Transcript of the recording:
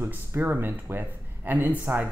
Experiment with, and inside.